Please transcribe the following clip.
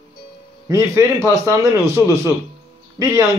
Miğferin paslandığını usul usul. Bir yangın.